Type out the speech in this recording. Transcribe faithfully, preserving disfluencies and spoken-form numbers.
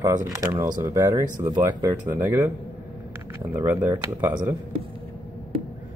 Positive terminals of a battery, so the black there to the negative and the red there to the positive.